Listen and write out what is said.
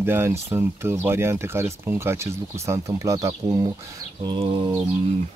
De ani. Sunt variante care spun că acest lucru s-a întâmplat acum.